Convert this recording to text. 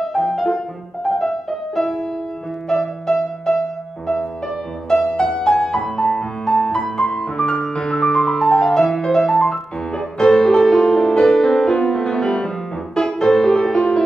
(no speech)